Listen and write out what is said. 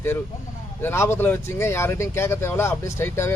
தெரு. இதை ஞாபகத்தில் வச்சுங்க, யார்கிட்டையும் கேட்க தேவையில்ல, அப்படியே ஸ்ட்ரைட்டாகவே.